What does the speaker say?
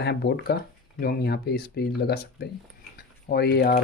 है बोट का, जो हम यहाँ पे इस पर लगा सकते हैं। और ये यार।